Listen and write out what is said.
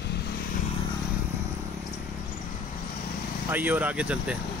आइए और आगे चलते हैं।